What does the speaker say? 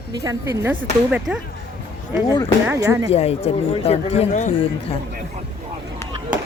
Vi kan finne stor better. Ja, ชุดใหญ่จะมีตอนเที่ยงคืนค่ะ